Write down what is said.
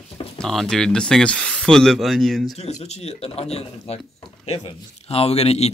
Oh, dude, this thing is full of onions. Dude, it's literally an onion, like, heaven. How are we going to eat?